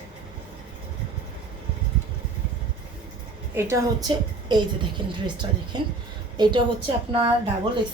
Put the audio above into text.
এটা হচ্ছে, এই যে দেখেন ড্রেসটা দেখেন, এটা হচ্ছে আপনার ডাবল।